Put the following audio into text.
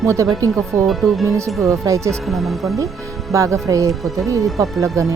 మూత పెట్టి ఇంకో 2 మినిట్స్ ఫ్రై చేసుకున్నాం అనుకోండి, బాగా ఫ్రై అయిపోతుంది. ఇది పప్పులకు కానీ.